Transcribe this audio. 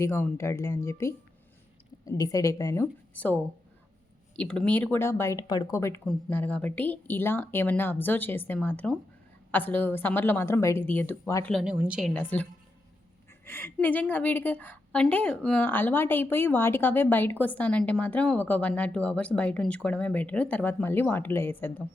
ఉంటాడులే అని చెప్పి డిసైడ్ అయిపోయాను. సో ఇప్పుడు మీరు కూడా బయట పడుకోబెట్టుకుంటున్నారు కాబట్టి ఇలా ఏమన్నా అబ్జర్వ్ చేస్తే మాత్రం అసలు సమ్మర్లో మాత్రం బయటికి తీయద్దు, వాటిలోనే ఉంచేయండి అసలు. నిజంగా వీడికి అంటే అలవాటైపోయి వాటికి అవే బయటకు వస్తానంటే మాత్రం ఒక 1 or 2 hours బయట ఉంచుకోవడమే బెటర్. తర్వాత మళ్ళీ వాటర్లో వేసేద్దాం.